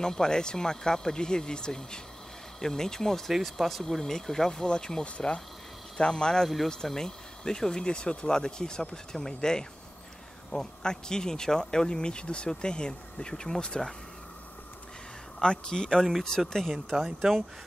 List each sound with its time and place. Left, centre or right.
0.0 s speech: centre
15.4 s speech: centre